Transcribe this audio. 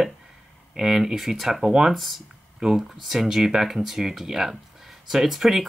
And if you tap it once, it'll send you back into the app. So it's pretty